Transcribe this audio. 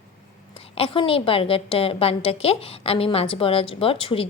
এখন এই বানটাকে আমি মাঝ বরাবর ছুরি।